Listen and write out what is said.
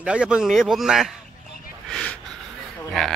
เดี๋ยวอย่าเพิ่งหนีผมนะ